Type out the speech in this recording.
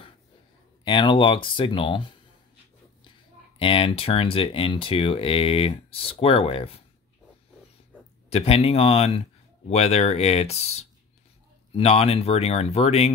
Analog signal and turns it into a square wave. Depending on whether it's non-inverting or inverting,